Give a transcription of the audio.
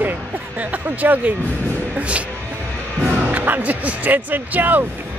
I'm joking. It's a joke.